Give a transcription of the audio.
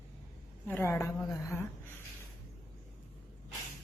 राडा बघा हा.